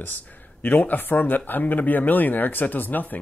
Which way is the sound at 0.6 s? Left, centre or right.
Left.